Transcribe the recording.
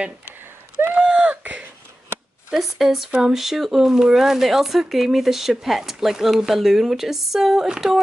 Look! This is from Shu Uemura, and they also gave me the Choupette, like little balloon, which is so adorable.